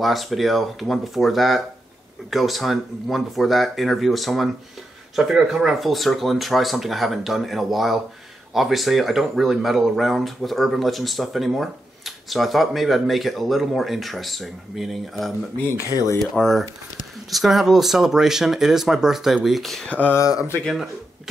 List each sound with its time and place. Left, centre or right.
0.0 s speech: centre
16.3 s speech: centre
19.9 s speech: left
20.2 s speech: left
20.6 s speech: centre